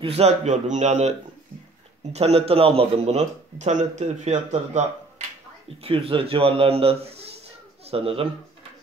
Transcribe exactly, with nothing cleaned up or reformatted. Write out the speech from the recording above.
Güzel gördüm yani, internetten almadım bunu. İnternette fiyatları da iki yüz lira civarlarında sanırım.